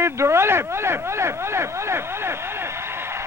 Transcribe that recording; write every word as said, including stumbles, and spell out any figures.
Roll it!